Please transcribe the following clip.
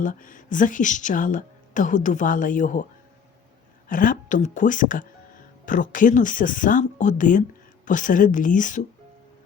Захищала та годувала його. Раптом Коська прокинувся сам один посеред лісу.